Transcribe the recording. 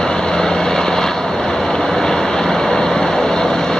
(no speech)